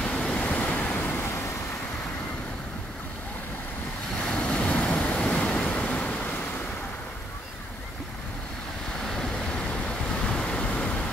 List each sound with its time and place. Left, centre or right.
0.0 s waves: centre
1.2 s vehicle: left
4.2 s waves: centre
9.0 s vehicle: centre